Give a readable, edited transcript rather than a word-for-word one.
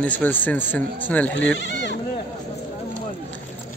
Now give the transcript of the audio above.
بالنسبة للسن، سن الحليب.